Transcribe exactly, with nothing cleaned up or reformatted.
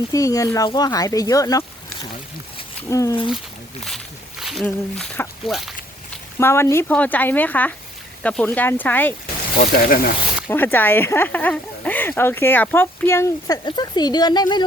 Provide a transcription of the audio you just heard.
ที่เงินเราก็หายไปเยอะเนาะ อืม อืมค่ะว่า มาวันนี้พอใจไหมคะ กับผลการใช้ พอใจแล้วนะ พอใจ โอเคค่ะพอเพียงสักสี่เดือนได้ไหม